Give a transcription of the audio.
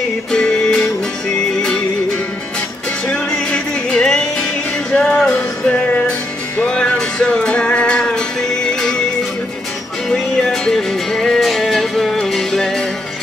Weeping tears. Truly the angels best. Boy, I'm so happy. We have been heaven blessed.